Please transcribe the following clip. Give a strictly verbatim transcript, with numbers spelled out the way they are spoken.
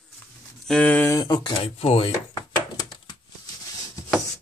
Eh, ok, poi.